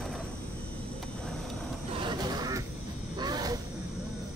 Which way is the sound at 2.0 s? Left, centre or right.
Centre.